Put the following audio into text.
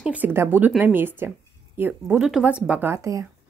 Всегда будут на месте. И будут у вас богатые.